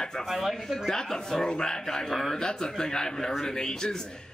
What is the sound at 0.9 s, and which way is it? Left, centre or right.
Speech, centre.